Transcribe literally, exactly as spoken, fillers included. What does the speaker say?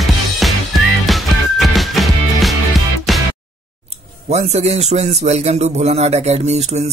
Once again students, welcome to Bholanath Academy. Students,